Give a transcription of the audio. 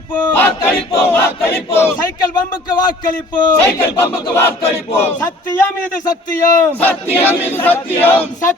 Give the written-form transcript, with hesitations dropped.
வாக்களிப்போம், வாக்களிப்போம். சைக்கிள் பம்புக்கு வாக்களிப்போம். சைக்கிள் பம்புக்கு வாக்களிப்போம். சத்தியம் இது சத்தியம். சத்தியம் இது சத்தியம்.